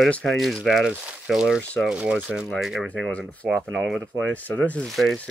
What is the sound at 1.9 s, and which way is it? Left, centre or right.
Speech, centre.